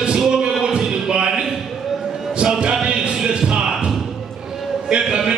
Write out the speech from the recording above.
Siwonke ukuthi ngubani, sawuthatha izwi lesithathu egameni.